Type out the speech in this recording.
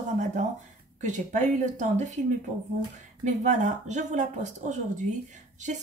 Ramadan que j'ai pas eu le temps de filmer pour vous, mais voilà, je vous la poste aujourd'hui.